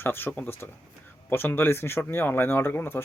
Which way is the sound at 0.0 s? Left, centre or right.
Left.